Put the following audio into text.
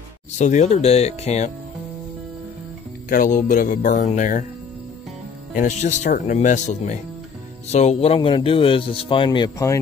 So the other day at camp, got a little bit of a burn there, and it's just starting to mess with me. So what I'm going to do is find me a pine